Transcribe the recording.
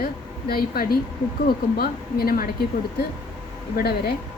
ഇതാ ഈ പടി ഹുക്ക് വെക്കുമ്പോൾ ഇങ്ങനെ മടക്കി കൊടുത്ത് ഇവിടെ വരെ.